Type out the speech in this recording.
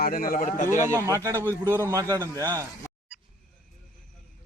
ఆడే నిలబడి పెద్దగా మాట్లాడబోతే ఇప్పుడు ఎవరో మాట్లాడిందా?